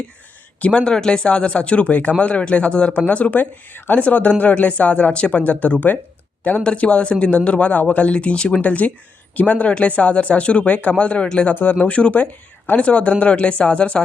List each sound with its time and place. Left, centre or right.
0.6 s speech: centre